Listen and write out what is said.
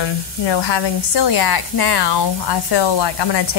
You know, having celiac now, I feel like I'm going to take